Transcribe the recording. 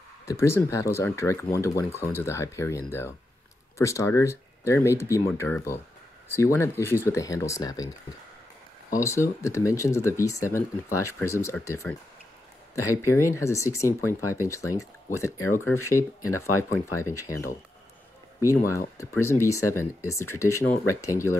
The Prism paddles aren't direct one-to-one clones of the Hyperion though. For starters, they're made to be more durable, so you won't have issues with the handle snapping. Also, the dimensions of the V7 and Flash Prisms are different. The Hyperion has a 16.5-inch length with an arrow curve shape and a 5.5-inch handle. Meanwhile, the Prism V7 is the traditional rectangular